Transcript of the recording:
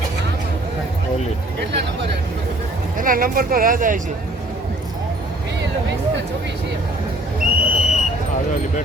ઓલી. એના નંબર તો રાજા છે. આ જો ઓલી.